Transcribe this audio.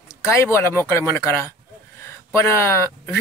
काही बोला, मोकळे मन करा, पण.